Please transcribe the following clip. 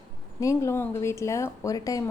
நீங்களும் உங்கள் வீட்டில் ஒரு டைம்.